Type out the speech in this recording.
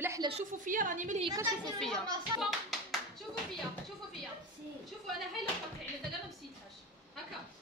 لحله شوفوا فيا راني ملهيكه، شوفوا فيا شوفوا فيا شوفوا فيا شوفوا أنا هاي la pâte تاعي مازال ما مسيتهاش هكا.